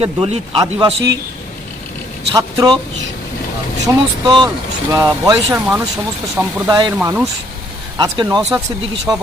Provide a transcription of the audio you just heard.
দলিত, আদিবাসী, ছাত্র, সমস্ত বয়সের মানুষ, সমস্ত সম্প্রদায়ের মানুষ আজকে নওশাদ সিদ্দিকী।